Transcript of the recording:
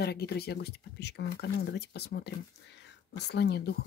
Дорогие друзья, гости, подписчики моего канала, давайте посмотрим послание духа.